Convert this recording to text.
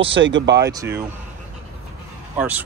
We'll say goodbye to our